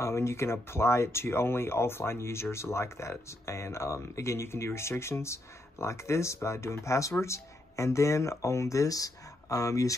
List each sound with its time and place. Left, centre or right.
0.0 s speech: left